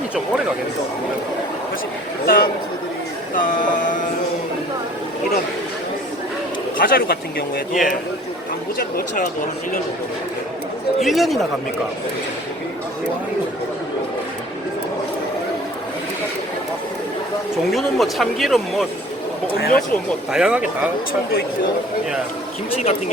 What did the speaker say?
좀 오래 가겠네요. 그래서 일단 이런 과자류 같은 경우에도 방부제를 넣더라도 한 1년 정도 가요. 1년이나 갑니까? 종류는 뭐 참기름 뭐 음료수 뭐 다양하게 다 청도 있고 예. 김치 같은.